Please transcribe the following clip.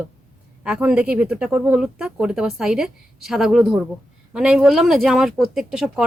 এখন দেখি ভেতরটা করবো হলুদটা করে, তারপর সাইডে সাদাগুলো ধরবো। মানে আমি বললাম না যে আমার প্রত্যেকটা সব।